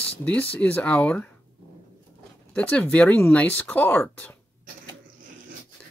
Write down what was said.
This is our... That's a very nice card.